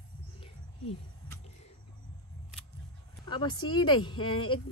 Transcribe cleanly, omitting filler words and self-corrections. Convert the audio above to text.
अब सिधै।